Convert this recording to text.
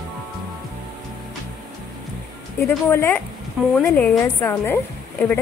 ഇതുപോലെ 3 ലേയേഴ്സാണ് ഇവിടെ.